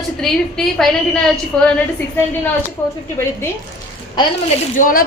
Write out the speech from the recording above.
వచ్చి 350, 599 వచ్చి 400, 699 వచ్చి 450 పడిద్ది. అలానే మన దగ్గర జోలా.